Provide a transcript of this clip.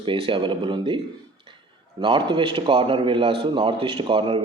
Space available ఉంది. North west corner villas, north east corner.